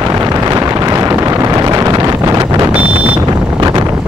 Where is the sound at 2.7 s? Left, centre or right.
Centre.